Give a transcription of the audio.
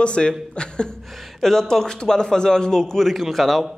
Você. Eu já tô acostumado a fazer umas loucuras aqui no canal.